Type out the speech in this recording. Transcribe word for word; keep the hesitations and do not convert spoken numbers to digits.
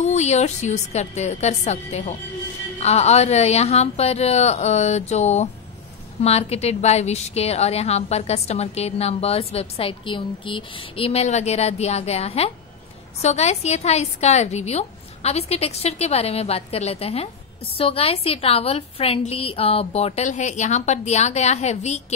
Two years use करते कर सकते हो। और यहाँ पर जो marketed by wish care और यहाँ पर customer care numbers, website की उनकी ईमेल वगैरह दिया गया है। सो गाइस, ये था इसका रिव्यू। अब इसके टेक्सचर के बारे में बात कर लेते हैं। सो गाइस, ये travel friendly bottle है। यहाँ पर दिया गया है वी.